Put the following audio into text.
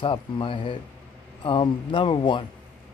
Top of my head. Number one.